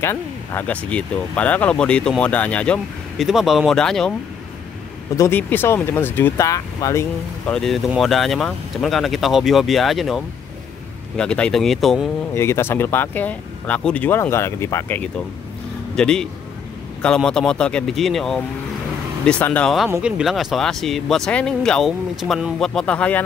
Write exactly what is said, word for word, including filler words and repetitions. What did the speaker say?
Kan harga segitu. Padahal kalau mau dihitung modalnya aja Om, itu mah baru modalnya Om. Untung tipis Om, cuman sejuta paling kalau dihitung modalnya mah. Cuman karena kita hobi-hobi aja nih Om, nggak kita hitung-hitung, ya kita sambil pakai, laku dijual nggak lagi dipakai gitu Om. Jadi kalau motor-motor kayak begini Om, di standar orang mungkin bilang restorasi. Buat saya ini enggak Om, cuman buat motor harian.